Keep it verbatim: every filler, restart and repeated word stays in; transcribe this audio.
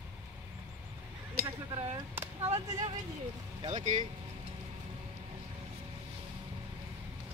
Tak se tref. Ale teď ho vidím. Já taky.